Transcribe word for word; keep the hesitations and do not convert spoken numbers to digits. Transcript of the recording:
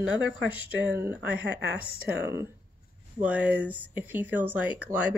Another question I had asked him was if he feels like library